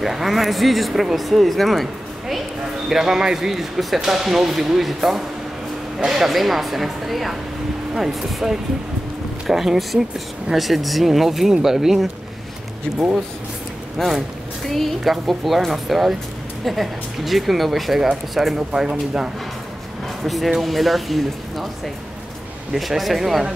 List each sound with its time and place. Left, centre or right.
0.0 s speech: centre
13.9 s speech: centre
18.6 s speech: centre
20.2 s speech: centre